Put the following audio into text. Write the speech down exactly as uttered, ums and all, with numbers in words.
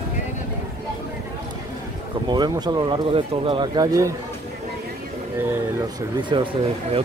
Como vemos a lo largo de toda la calle, eh, los servicios de, de